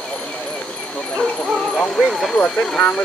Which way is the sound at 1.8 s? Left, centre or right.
Centre.